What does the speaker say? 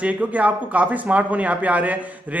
चाहिए, क्योंकि आपको काफी स्मार्टफोन यहाँ पे आ रहे हैं।